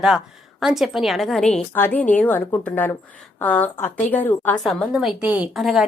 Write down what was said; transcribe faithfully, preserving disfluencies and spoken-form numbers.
అని చెప్పని అనగానే, అదే నేను అనుకుంటున్నాను ఆ అత్తయ్య గారు, ఆ సంబంధం అయితే అనగానే.